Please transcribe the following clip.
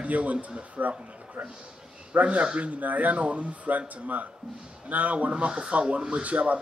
Adeɛ wɔ ntomafura ho no koraa. Berɛ ne aberɛ nyinaa, ɛyɛ a na wɔnom fira ntoma a, na wɔnom akɔfa wɔnom akyi aba.